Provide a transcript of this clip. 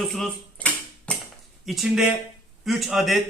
İçinde 3 adet.